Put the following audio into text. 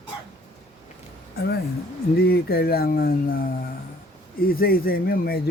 Ano yun, hindi kailangan na isa-isa mo, medyo.